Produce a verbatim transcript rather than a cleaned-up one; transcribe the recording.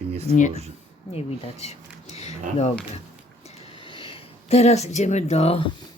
Nie stworzy. Nie widać. Dobra. Teraz idziemy do